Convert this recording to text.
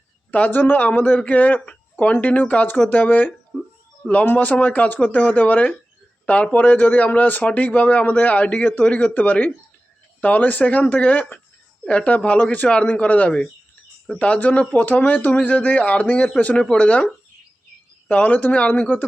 তার জন্য আমাদেরকে কন্টিনিউ কাজ করতে হবে, লম্বা সময় কাজ করতে হতে পারে। তারপরে যদি আমরা সঠিকভাবে আমাদের আইডিকে তৈরি করতে পারি, তাহলে সেখান থেকে একটা ভালো কিছু আর্নিং করা যাবে। তো তার জন্য প্রথমে তুমি যদি আর্নিংয়ের পেছনে পড়ে যাও, তাহলে তুমি আর্নিং করতে।